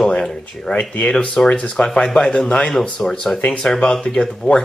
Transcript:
Energy, right? The Eight of Swords is clarified by the Nine of Swords, so things are about to get worse.